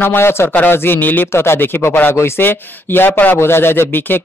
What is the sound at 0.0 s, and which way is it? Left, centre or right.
Speech, left.